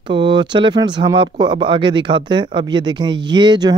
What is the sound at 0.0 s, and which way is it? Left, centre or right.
Speech, centre.